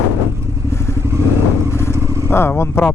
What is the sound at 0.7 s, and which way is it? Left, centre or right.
Motorcycle, left.